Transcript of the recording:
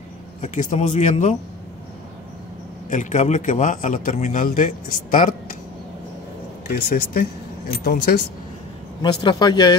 Aquí estamos viendo el cable que va a la terminal de start, que es este. Entonces, nuestra falla